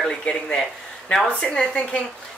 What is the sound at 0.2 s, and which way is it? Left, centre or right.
Speech, centre.